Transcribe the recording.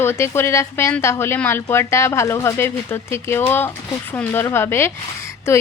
ওতে করে রাখবেন, তাহলে মালপোয়াটা ভালোভাবে ভেতর থেকেও খুব সুন্দরভাবে।